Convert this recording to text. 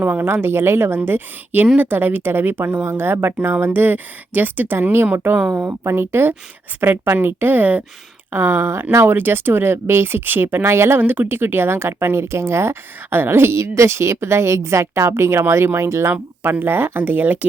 பண்ணுவாங்கன்னா, அந்த இலையில வந்து எண்ணெய் தடவி தடவி பண்ணுவாங்க. பட் நான் வந்து ஜஸ்ட்டு தண்ணியை மட்டும் பண்ணிவிட்டு ஸ்ப்ரெட் பண்ணிவிட்டு நான் ஒரு ஜஸ்ட் ஒரு பேசிக் ஷேப்பு, நான் இலை வந்து குட்டி குட்டியாக தான் கட் பண்ணியிருக்கேங்க. அதனால் இந்த ஷேப்பு தான் எக்ஸாக்டாக அப்படிங்கிற மாதிரி மைண்ட்லாம் பண்ணல. அந்த இலைக்கு.